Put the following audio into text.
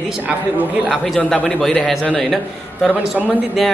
आफै वकिल आफै जनता पनि भइरहेछन् होइन, तर पनि सम्बन्धित।